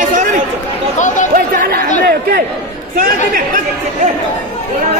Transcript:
ओइ, जाने हाम्रै हो के?